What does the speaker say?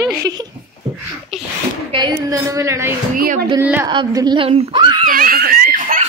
Guys in दोनों में लड़ाई हुई, अब्दुल्ला उनको।